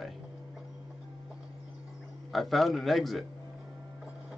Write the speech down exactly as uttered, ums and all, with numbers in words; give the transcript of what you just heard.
I found an exit.